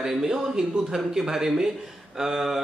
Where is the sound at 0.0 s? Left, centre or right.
Centre.